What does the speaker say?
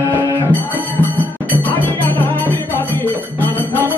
ఆనందము.